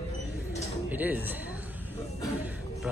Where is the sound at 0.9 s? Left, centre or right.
Centre.